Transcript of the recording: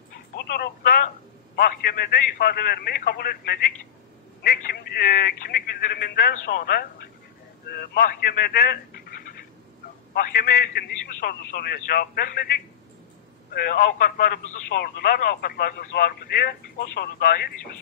Bu durumda mahkemede ifade vermeyi kabul etmedik. Ne kimlik bildiriminden sonra mahkeme heyetinin hiçbir sorduğu soruya cevap vermedik. Avukatlarımızı sordular, avukatlarınız var mı diye. O soru dahil hiçbir